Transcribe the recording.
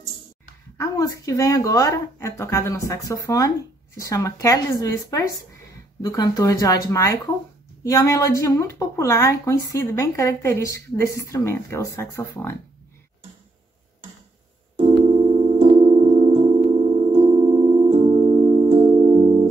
A música que vem agora é tocada no saxofone, se chama Careless Whispers, do cantor George Michael, e é uma melodia muito popular, conhecida, bem característica desse instrumento, que é o saxofone.